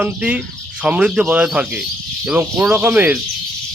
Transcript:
শান্তি সমৃদ্ধি বজায় থাকে এবং কোনো রকমের।